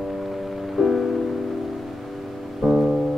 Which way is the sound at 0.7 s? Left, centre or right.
Centre.